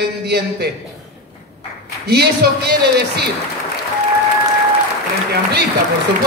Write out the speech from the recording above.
Independiente. Y eso quiere decir, Frente Amplista, por supuesto.